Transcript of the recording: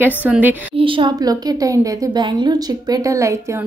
వస్తుంది. ఈ shop locate అయ్యిండేది Bengaluru చిక్పేటలో అయితే.